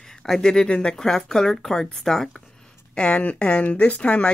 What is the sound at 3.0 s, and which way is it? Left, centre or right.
Speech, left.